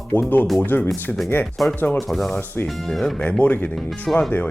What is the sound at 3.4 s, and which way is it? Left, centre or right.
Speech, left.